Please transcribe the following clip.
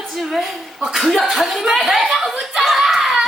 왜? 아, 그야 당연히 왜 그러냐고 묻잖아!